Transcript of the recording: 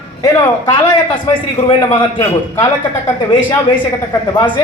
ಏನೋ ಕಾಲಾಯ ತಸ್ಮೈ ಶ್ರೀ ಗುರುವೇ ನಮಃ ಅಂತ ಹೇಳ್ಬೋದು. ಕಾಲಕ್ಕೆ ತಕ್ಕಂತೆ ವೇಷ, ವೇಷಕ್ಕೆ ತಕ್ಕಂತೆ ಭಾಷೆ.